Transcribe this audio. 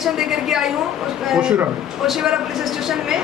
देकर के आई हूँ ओशीवारा पुलिस स्टेशन में।